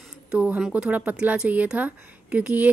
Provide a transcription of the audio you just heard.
तो हमको थोड़ा पतला चाहिए था, क्योंकि ये